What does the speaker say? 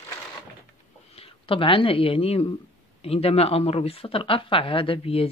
طبعا يعني عندما أمر بالسطر أرفع هذا بيدي.